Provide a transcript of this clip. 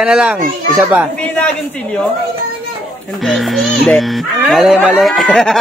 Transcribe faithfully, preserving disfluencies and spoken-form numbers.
Na lang. Isa pa. Pina Agoncillo? Hindi. Hindi. Mali, mali.